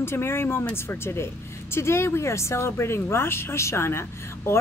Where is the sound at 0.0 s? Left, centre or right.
Left.